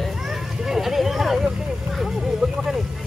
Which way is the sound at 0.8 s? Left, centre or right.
Centre.